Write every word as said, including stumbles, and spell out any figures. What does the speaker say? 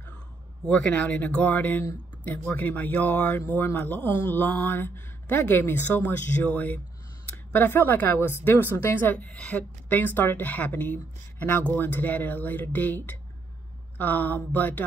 Working out in the garden and working in my yard, more in my own lawn. That gave me so much joy. But I felt like I was, there were some things that had, things started to happening, and I'll go into that at a later date. Um, but